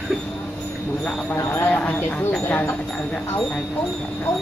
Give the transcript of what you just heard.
Mơ̆ng lă pai